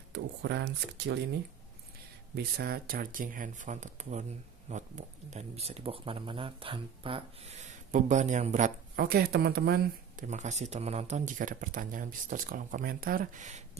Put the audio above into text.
Untuk ukuran sekecil ini bisa charging handphone ataupun notebook dan bisa dibawa kemana-mana tanpa beban yang berat. Oke teman-teman, terima kasih telah menonton. Jika ada pertanyaan bisa tulis kolom komentar.